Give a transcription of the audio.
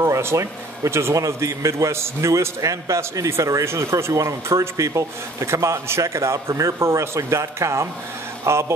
Wrestling, which is one of the Midwest's newest and best indie federations. Of course, we want to encourage people to come out and check it out, premierprowrestling.com. But